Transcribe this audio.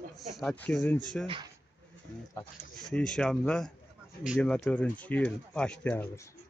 8 seshanba, 24-yil oktyabr.